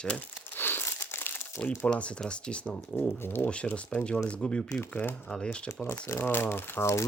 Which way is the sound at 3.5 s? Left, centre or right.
Left.